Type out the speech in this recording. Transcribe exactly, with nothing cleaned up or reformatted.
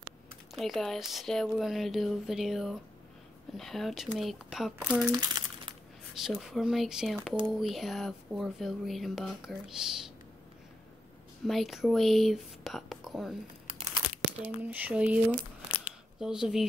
Hey guys, today we're going to do a video on how to make popcorn. So for my example, we have Orville Redenbacher's microwave popcorn. Today I'm going to show you, those of you